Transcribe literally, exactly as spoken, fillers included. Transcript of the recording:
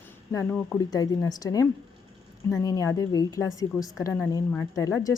ನಾನು ಕುಡಿತಾ ಇದ್ದೀನಿ ಅಷ್ಟೇ. ನಾನೇನು ಯಾವುದೇ ವೆಯ್ಟ್ ಲಾಸಿಗೋಸ್ಕರ ನಾನೇನು ಮಾಡ್ತಾಯಿಲ್ಲ, ಜಸ್ಟ್.